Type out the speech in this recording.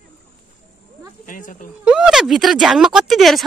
ऊ त भित्र झ्याङमा कति धेरै छ।